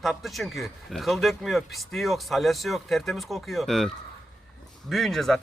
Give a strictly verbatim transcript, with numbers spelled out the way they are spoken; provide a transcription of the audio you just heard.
Tatlı çünkü. Kıl dökmüyor, pisliği yok, salyası yok, tertemiz kokuyor. Evet. Büyüyünce zaten.